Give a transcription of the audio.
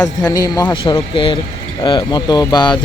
রাজধানী মহাসড়কের মতো বা।